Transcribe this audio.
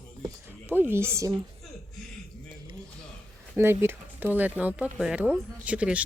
По 8. Набір туалетного паперу 4.